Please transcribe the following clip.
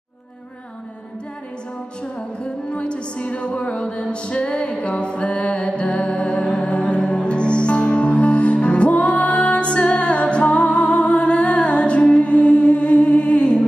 Round in her daddy's old truck, couldn't wait to see the world and shake off that dust. And once upon a dream.